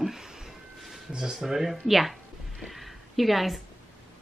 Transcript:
Is this the video? Yeah. You guys,